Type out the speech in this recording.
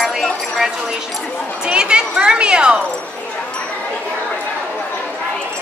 Congratulations. David Vermio.